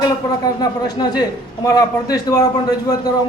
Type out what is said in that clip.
અલગ પ્રકારના પ્રશ્ન છે. અમારા પ્રદેશ દ્વારા પણ રજૂઆત કરવામાં.